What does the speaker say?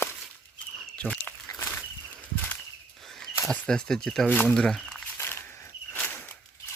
চল, আস্তে আস্তে যেতে হবে বন্ধুরা।